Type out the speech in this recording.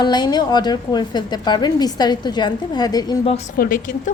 অনলাইনে অর্ডার করে ফেলতে পারবেন। বিস্তারিত জানতে ভাইয়াদের ইনবক্স করলে কিন্তু।